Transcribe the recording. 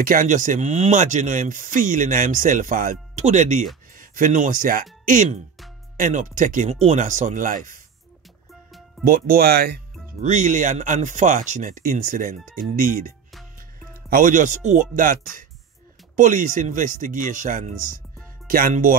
You can just imagine how him feeling himself all to the day. If you know say him end up taking own son life. But boy, really an unfortunate incident indeed. I would just hope that police investigations can boy.